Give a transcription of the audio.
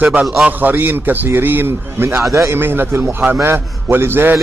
قبل آخرين كثيرين من أعداء مهنة المحاماة. ولذلك.